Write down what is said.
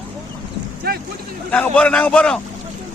நாங்க போறோம், நாங்க போறோம்.